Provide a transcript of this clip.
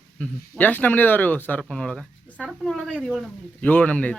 ಎಷ್ಟು ನಮೂನಿ ಅದಾವ್ರಿ ಇವು ಸರ್ಪನೊಳಗೆ? ಸರ್ಪನೊಳಗೆ ಇದು 7 ನಮೂನಿ ಐತ್ರಿ. 7 ನಮೂನಿ ಐತಿ.